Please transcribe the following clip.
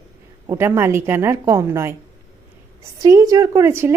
ওটা মালিকানার কম নয়। স্ত্রী জোর করেছিলেন।